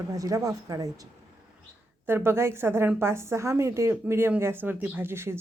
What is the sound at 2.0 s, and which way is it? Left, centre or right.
A woman's voice, right.